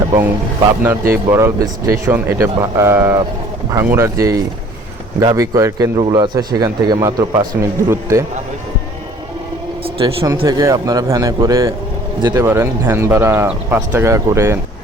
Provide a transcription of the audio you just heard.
এবং পাবনার যেই বড়াল ব্রিজ স্টেশন, এটা ভাঙ্গুড়ার যেই গাভী ক্রয়ের কেন্দ্রগুলো আছে সেখান থেকে মাত্র 5 মিনিট দূরত্বে। স্টেশন থেকে আপনারা ভ্যানে করে যেতে পারেন। ভ্যান ভাড়া 5 টাকা করে।